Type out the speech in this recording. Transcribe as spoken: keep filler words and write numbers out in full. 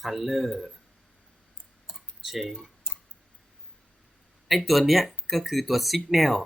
Color Change ไอตัวเนี้ยก็คือตัว Signal.